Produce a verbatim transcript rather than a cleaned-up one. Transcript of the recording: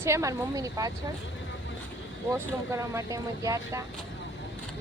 છે મારી મમ્મીની પાછળ. વોશરૂમ કરવા માટે અમે ગયા હતા.